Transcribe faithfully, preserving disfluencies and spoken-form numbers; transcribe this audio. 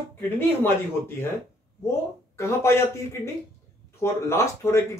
Kidney हमारी होती है वो कहां पाई जाती है किडनी? थोर, लास्ट थोरेकिक।